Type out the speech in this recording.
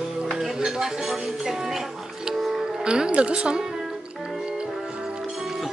Porque él me lo hace por internet. ¿De qué son?